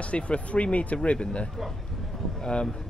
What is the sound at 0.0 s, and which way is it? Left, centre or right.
Speech, left.